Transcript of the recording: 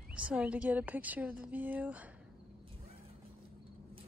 Just wanted to get a picture of the view.